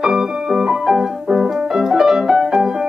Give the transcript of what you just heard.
(no speech)